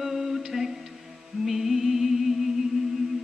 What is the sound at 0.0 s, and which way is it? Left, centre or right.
Music, centre.